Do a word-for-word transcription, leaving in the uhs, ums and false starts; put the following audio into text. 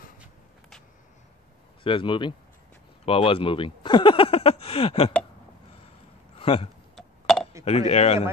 See that's moving? Well, it was moving. I think the air on the